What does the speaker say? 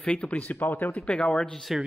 Defeito principal, até eu tenho que pegar a ordem de serviço.